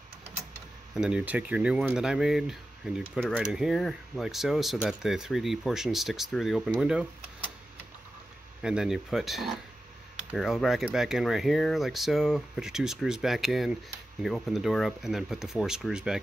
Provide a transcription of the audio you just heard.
And then you take your new one that I made and you put it right in here, like so, so that the 3D portion sticks through the open window. And then you put your L bracket back in right here, like so, put your two screws back in, and you open the door up and then put the four screws back.